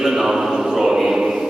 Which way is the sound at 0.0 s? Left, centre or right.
Centre.